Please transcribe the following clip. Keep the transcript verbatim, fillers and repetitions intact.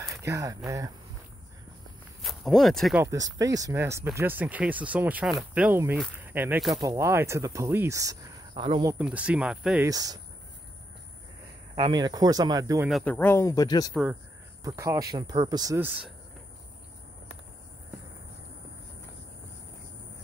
God, man. I want to take off this face mask, but just in case if someone's trying to film me and make up a lie to the police, I don't want them to see my face. I mean, of course, I'm not doing nothing wrong, but just for precaution purposes.